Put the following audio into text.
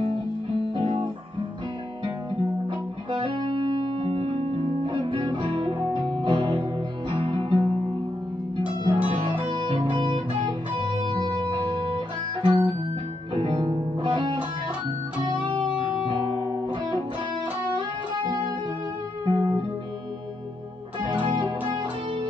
(no speech)